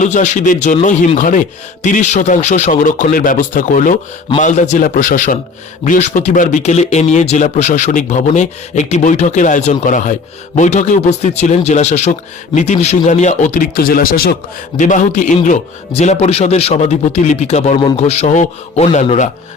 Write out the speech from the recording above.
চাষিদের জন্য হিমঘরে 30% সংরক্ষণের ব্যবস্থা করল মালদা জেলা প্রশাসন। বৃহস্পতিবার বিকেলে এ নিয়ে জেলা প্রশাসনিক ভবনে একটি বৈঠকের আয়োজন করা হয়। বৈঠকে উপস্থিত ছিলেন জেলাশাসক নিতিন সিংহানিয়া, অতিরিক্ত জেলাশাসক দেবাহুতি ইন্দ্র, জেলা পরিষদের সভাধিপতি লিপিকা বর্মন ঘোষ সহ অন্যান্যরা।